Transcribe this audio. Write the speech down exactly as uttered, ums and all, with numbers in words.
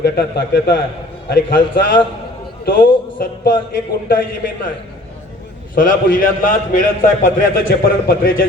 गटात ताकद आहे आणि खालचा तो सतपाल एक गुंठा जमीन नाही. सोलापूर जिल्ह्यातलाच मिळतचा आहे. पत्र्याचं छप्पर आणि पत्र्याच्या.